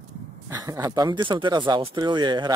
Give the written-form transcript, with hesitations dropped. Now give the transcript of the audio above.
A tam, kde som teraz zaostril, je